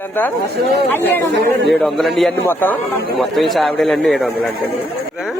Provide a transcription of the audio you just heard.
ఎంత? 700 అండి. ఇవన్నీ మొత్తం ఈ సావిడీలు అన్నీ 700 అంటే.